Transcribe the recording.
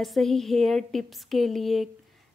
ऐसे ही hair tips के लिए।